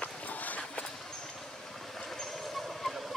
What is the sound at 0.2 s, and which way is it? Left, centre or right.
Run, left.